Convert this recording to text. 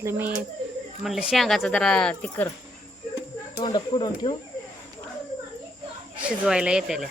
मी म्हणलं शेंगाचं जरा ते कर, तोंड फोडून ठेवू, शिजवायला येते.